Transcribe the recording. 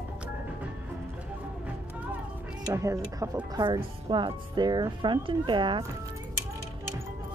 So it has a couple card slots there, front and back.